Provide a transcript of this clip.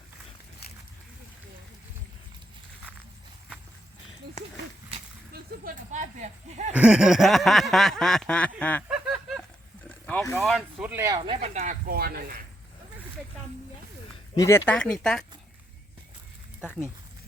เอาก่อนสุดแล้วในบรรดากรนั่นน่ะ นี่เด้ตักนี่ตัก ตักนี่